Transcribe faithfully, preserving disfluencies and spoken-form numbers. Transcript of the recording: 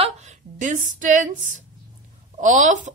Distance of.